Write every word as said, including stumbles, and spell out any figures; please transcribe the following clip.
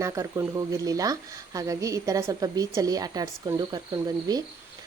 ಕರ್ಕೊಂಡು ಹೋಗಿರಲಿಲ್ಲ. ಹಾಗಾಗಿ ಈ ಥರ ಸ್ವಲ್ಪ ಬೀಚಲ್ಲಿ ಆಟ ಆಡಿಸ್ಕೊಂಡು ಕರ್ಕೊಂಡು ಬಂದ್ವಿ.